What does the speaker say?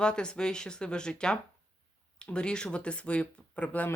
Своє щасливе життя, вирішувати свої проблеми.